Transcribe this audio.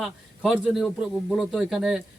খাওয়ার জন্য মূলত এখানে।